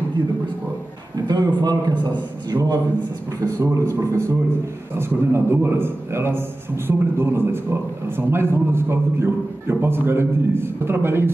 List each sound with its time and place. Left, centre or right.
1.2 s a man's voice: right
3.6 s a man's voice: right